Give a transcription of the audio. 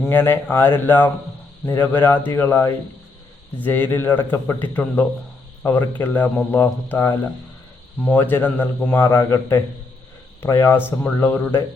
ഇങ്ങനെ ആരെല്ലാം നിരപരാധികളായി ജയിലിലടക്കപ്പെട്ടിട്ടുണ്ടോ അവർക്കെല്ലാം അല്ലാഹു തആല മോചനം നൽകുമാറാകട്ടെ. പ്രയാസമുള്ളവരുടെ.